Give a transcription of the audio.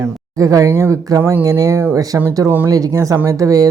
കഴിഞ്ഞ് വിക്രമം ഇങ്ങനെ വിഷമിച്ച് റൂമിലിരിക്കുന്ന സമയത്ത്.